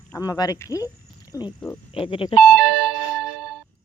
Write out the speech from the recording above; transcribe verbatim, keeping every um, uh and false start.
అమ్మవారికి మీకు ఎదురుగా.